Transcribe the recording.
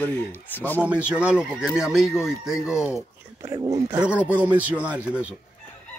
Vamos a mencionarlo porque es mi amigo y tengo... ¿Qué pregunta? Creo que lo puedo mencionar sin eso.